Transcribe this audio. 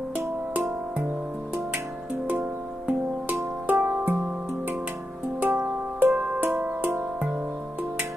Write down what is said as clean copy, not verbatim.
(no speech)